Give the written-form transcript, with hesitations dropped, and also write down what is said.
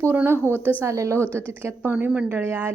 पूर्ण होतच आलेलं होतं, तितक्यात पाहुणे मंडळी आली.